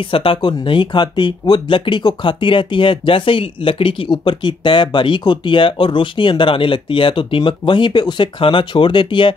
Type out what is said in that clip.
सतह को नहीं खाती, वो लकड़ी को खाती रहती है। जैसे ही लकड़ी की ऊपर की तह बारीक होती है और रोशनी अंदर आने लगती है तो दीमक वहीं पे उसे खाना छोड़ देती है।